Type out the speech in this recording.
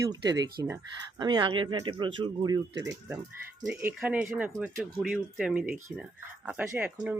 উঠতে দেখি না। আমি আগের ফ্ল্যাটে প্রচুর ঘুড়ি উঠতে দেখতাম, কিন্তু এখানে এসে না খুব একটা ঘুড়ি উঠতে আমি দেখি না। আকাশে এখনও।